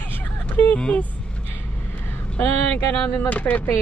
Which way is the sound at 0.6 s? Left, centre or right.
Left.